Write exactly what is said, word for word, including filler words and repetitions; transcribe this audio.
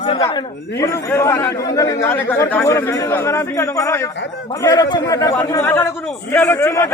మీరు దొంగలా, మీరు దొంగలా. ఇవాళ వచ్చి మాట్లాడుతున్నారు. ఇవాళ వచ్చి.